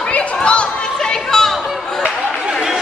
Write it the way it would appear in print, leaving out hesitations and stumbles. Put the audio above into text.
We want to take home.